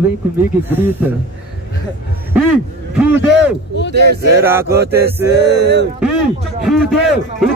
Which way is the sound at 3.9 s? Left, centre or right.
Right.